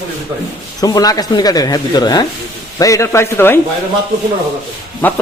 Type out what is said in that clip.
ভিতরে। সম্পূর্ণ আকাশমণি কাঠের, হ্যাঁ, ভিতরে। হ্যাঁ ভাই, এটার প্রাইস কত ভাই? বাইরে মাত্র 15,000 টাকা। মাত্র।